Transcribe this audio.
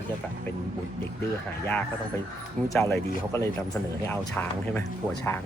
จะแบบเป็นบุตรเด็กดื้อหายากก็ต้องไปไม่รู้จะเอาอะไรดีเขาก็เลยนำเสนอให้เอาช้างใช่ไหมหัวช้าง